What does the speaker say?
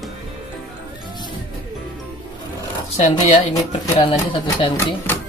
Senti ya, ini perkiraan aja 1 cm.